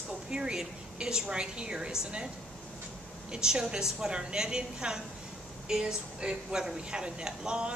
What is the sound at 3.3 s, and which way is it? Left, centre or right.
A woman's voice, centre.